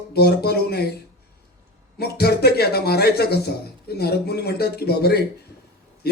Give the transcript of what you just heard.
द्वारपाल होऊ नये. मग ठरतं की आता मारायचा कसा. ते नारद मुनी म्हणतात की बाबा रे.